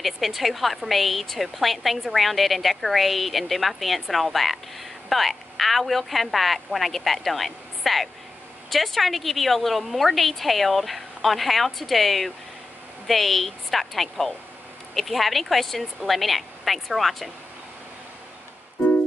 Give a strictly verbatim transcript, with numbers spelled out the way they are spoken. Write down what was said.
It's been too hot for me to plant things around it and decorate and do my fence and all that. But I will come back when I get that done. So just trying to give you a little more detailed on how to do the stock tank pool. If you have any questions, let me know. Thanks for watching.